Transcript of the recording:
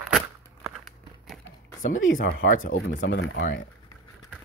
Some of these are hard to open, but some of them aren't.